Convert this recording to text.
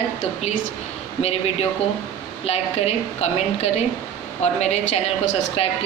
तो प्लीज़ मेरे वीडियो को लाइक करें, कमेंट करें और मेरे चैनल को सब्सक्राइब।